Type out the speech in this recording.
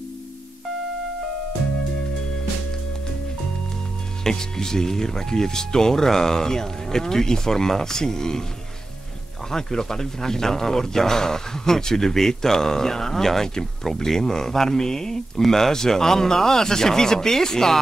Excuseer, mag ik u even storen? Ja. Hebt u informatie? Ah, ik wil op al uw vragen antwoorden. Ja, ik zou willen weten. Ja. Ja, ik heb problemen. Waarmee? Muizen. Ah, muizen, dat zijn vieze beesten.